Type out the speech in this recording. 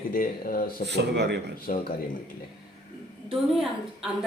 कितें सपोर्ट सहकार्य मेळटलें? सहकार्य मेळटलें? दोनूय आमदार.